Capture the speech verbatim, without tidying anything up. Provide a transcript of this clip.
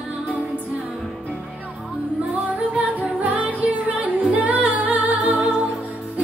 Downtown. More about the right here, right now.